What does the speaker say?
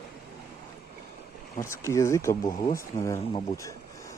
Морський язик або гвоздь, мабуть.